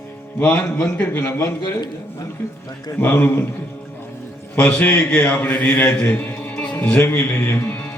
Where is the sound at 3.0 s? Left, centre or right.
Left.